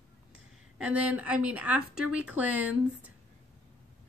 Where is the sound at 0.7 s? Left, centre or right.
Centre.